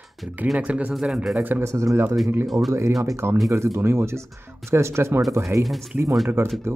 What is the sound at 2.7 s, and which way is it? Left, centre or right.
Speech, right.